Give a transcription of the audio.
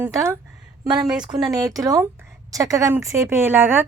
అంతా మనం వేసుకున్న నేతిలో చక్కగా మిక్స్ అయిపోయేలాగా.